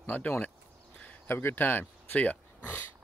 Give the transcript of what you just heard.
Not doing it. Have a good time. See ya.